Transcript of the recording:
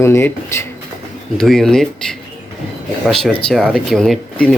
Unit, 2 unit, এ পাশে হচ্ছে আরেক ইউনিট, 3।